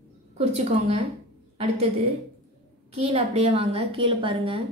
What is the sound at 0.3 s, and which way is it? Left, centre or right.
Speech, right.